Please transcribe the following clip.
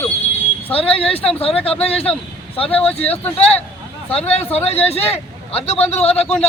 Survey చేసినాం, సర్వేకి apply చేసినాం. Survey వచ్చి చేస్తుంటే సర్వే చేసి అద్దు బందులు వదలకుండా.